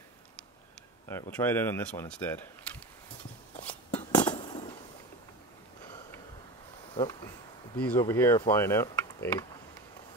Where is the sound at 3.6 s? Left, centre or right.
Centre.